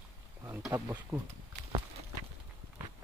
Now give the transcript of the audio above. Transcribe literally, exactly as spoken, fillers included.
Mantap bosku.